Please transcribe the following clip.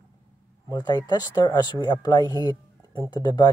Multitester as we apply heat into the body.